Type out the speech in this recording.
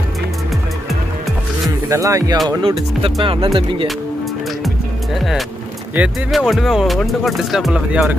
இதெல்லாம் இங்கே ஒன்று விட்டு சித்தப்பேன் அண்ணன் தம்பிங்க. எதுவுமே ஒன்றுமே ஒன்று கூட டிஸ்டர்ப் பண்ணல பத்தியா. அவர்.